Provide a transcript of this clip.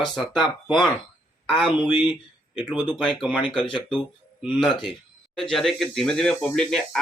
છતાં પણ આ મૂવી એટલું બધું કંઈ કમાણી કરી શકતું નથી. જ્યારે કે ધીમે ધીમે પબ્લિકને.